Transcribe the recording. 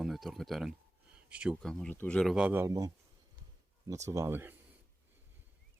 Trochę teren ściółka. Może tu żerowały albo nocowały.